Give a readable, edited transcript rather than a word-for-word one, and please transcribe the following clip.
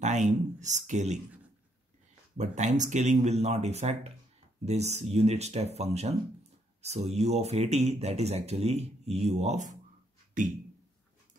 Time scaling. But time scaling will not affect this unit step function. So u of at, that is actually u of t.